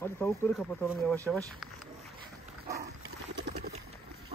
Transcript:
Hadi tavukları kapatalım yavaş yavaş.